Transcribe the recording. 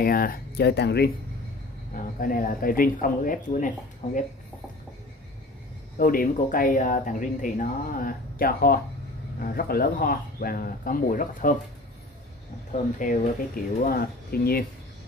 Chơi tàn rin, cây này là cây rin không có ghép chú anh em, không ghép. Ưu điểm của cây tàn rin thì nó cho hoa rất là lớn hoa và có mùi rất là thơm, thơm theo cái kiểu thiên nhiên.